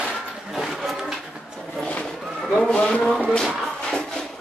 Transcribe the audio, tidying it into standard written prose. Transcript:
Go, go, go, go.